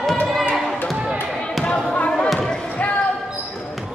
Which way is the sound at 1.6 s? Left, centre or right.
Left.